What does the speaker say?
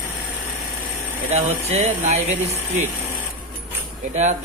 এটা হচ্ছে নাইফের স্পিড। এটা।